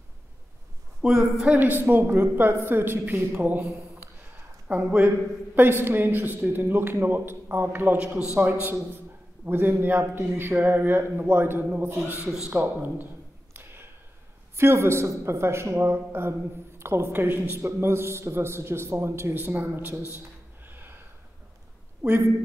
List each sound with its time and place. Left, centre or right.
1.0 s speech: centre
1.5 s a man's voice: right
4.6 s a man's voice: centre
9.5 s a man's voice: right
12.5 s a sound: right
14.6 s a man's voice: right
20.2 s a sound: right
22.0 s a man's voice: centre